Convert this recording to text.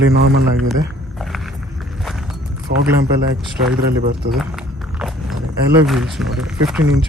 Normal ಆಗಿದೆ. Fog lamp ಎಲ್ಲ extra ಇದರಲ್ಲಿ ಬರ್ತದೆ. ಅಲಾಯ್ ವೀಲ್ಸ್ ನೋಡಿ, 15 ಇಂಚ್.